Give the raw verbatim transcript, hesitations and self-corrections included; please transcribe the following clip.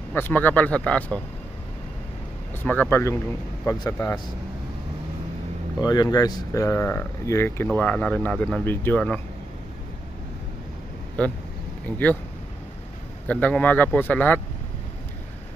Mas makapal sa taas, oh. Mas makapal yung pag sa taas. So ayun guys, kaya kinuha na rin natin ng video ano. Yun, thank you. Gandang umaga po sa lahat.